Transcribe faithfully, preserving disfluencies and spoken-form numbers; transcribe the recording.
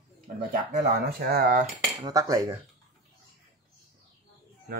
Mình mà chập cái là nó sẽ nó tắt liền rồi.